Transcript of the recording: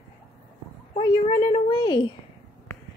Why are you running away?